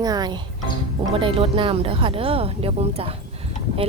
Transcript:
ง่ายๆ บุ๋มบ่ได้รดน้ำเด้อค่ะเด้อ เดี๋ยวบุ๋มจะให้